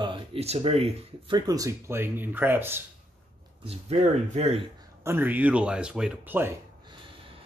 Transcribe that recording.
It's a very frequency playing in craps is very, very underutilized way to play.